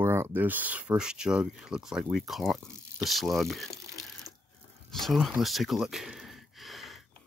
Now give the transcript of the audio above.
Pour out this first jug. Looks like we caught the slug. So let's take a look.